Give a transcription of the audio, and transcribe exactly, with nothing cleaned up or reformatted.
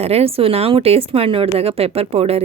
So ನಾವು taste ಮಾಡಿ ನೋಡಿದಾಗ ಪೆಪ್ಪರ್ ಪೌಡರ್.